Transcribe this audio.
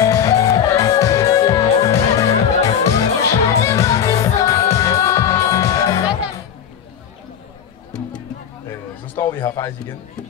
Så står vi her faktisk igen.